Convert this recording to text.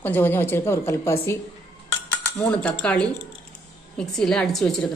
கொஞ்சம் கொஞ்சம் வச்சுருக்கேன். ஒரு கல்பாசி, 3 தக்காளி மிக்சியில் அடித்து வச்சுருக்கிறேன்.